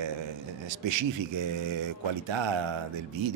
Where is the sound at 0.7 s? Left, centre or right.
Right.